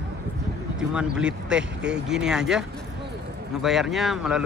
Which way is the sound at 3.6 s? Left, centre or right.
Centre.